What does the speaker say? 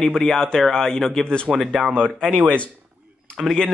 Anybody out there, you know, give this one a download. Anyways, I'm going to get into